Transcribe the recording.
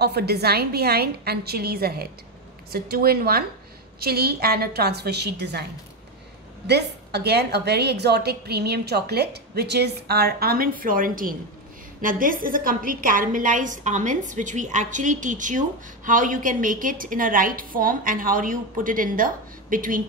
Of a design behind and chilies ahead. So 2 in 1, chili and a transfer sheet design. This again a very exotic premium chocolate, which is our almond Florentine. Now this is a complete caramelized almonds, which we actually teach you how you can make it in a right form and how do you put it in the between.